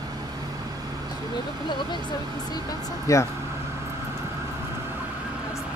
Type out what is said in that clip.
Should we move up a little bit so we can see better? Yeah.